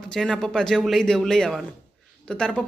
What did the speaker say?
જેના પપ્પા જેવું લઈ દેવું લઈ આવવાનું. તો તારા પપ્પા.